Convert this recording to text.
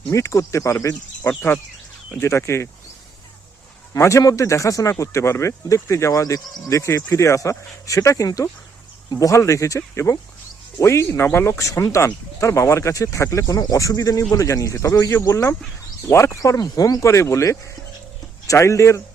Meet করতে পারবে, অর্থাৎ যেটাকে মাঝে মধ্যে দেখাশোনা করতে পারবে, দেখতে যাওয়া, দেখে ফিরে আসা, সেটা কিন্তু বহাল রেখেছে এবং ওই নাবালক সন্তান তার বাবার কাছে থাকলে কোনো অসুবিধে নেই বলে জানিয়েছে। তবে ওই যে বললাম, work from home করে বলে চাইল্ডের।